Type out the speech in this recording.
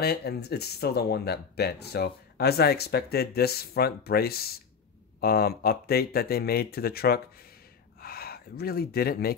It, and it's still the one that bent. So as I expected, this front brace update that they made to the truck, it really didn't make